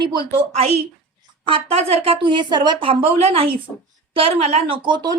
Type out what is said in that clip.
बोलतो, आई, आता जर का तू हे सर्व थांबवलं नाहीस तर मला नको तो.